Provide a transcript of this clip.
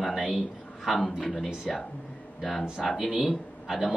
Mengenai HAM di Indonesia. Dan saat ini ada